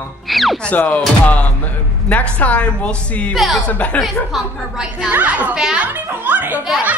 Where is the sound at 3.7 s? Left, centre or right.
Centre.